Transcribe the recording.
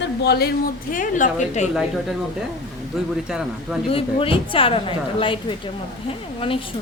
বলের মধ্যে Locket type. Light ওয়েটের মধ্যে 2 ভরি 4 আনা, 2 ভরি 4 আনা, এটা লাইট ওয়েটের মধ্যে, হ্যাঁ, অনেক সুন্দর।